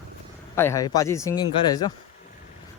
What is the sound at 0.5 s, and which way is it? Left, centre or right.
Speech, centre.